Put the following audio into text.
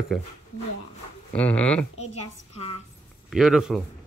Yeah. It just passed. Beautiful.